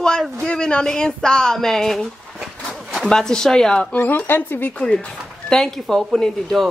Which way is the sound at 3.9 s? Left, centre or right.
Left.